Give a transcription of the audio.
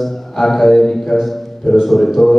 Académicas, pero sobre todo